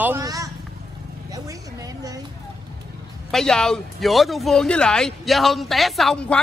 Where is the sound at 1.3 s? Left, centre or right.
Centre.